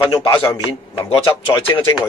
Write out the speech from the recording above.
分鐘擺上面，淋個汁，再蒸一蒸佢。